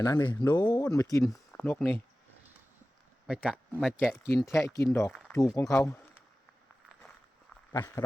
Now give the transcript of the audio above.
นั่นเลยโดนมากินนกนี่ ไปกะมาแจะกินแทะกินดอกจูบของเขา ไป